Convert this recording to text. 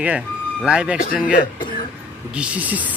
Khe live accident khe gisi.